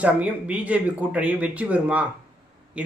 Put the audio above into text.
சாமியும் பிஜேபி கூட்டணியும் வெற்றி பெறுமா?